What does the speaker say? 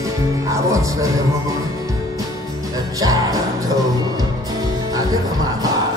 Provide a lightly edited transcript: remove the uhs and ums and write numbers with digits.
I once loved a woman, a child untold. I give her my heart.